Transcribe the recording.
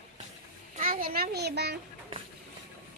พ่อขึ้นมาพี่บัง